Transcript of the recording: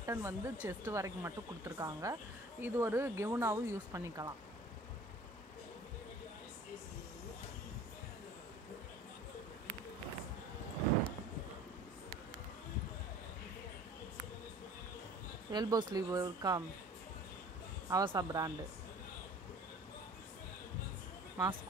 Button வந்து chest வரைக்கும் மட்டும் கொடுத்துருக்காங்க. இது ஒரு கெவுனாவும் யூஸ் பண்ணிக்கலாம். எல்போ ஸ்லீவ் இருக்கா? அவசா பிராண்டு. மாஸ்க்.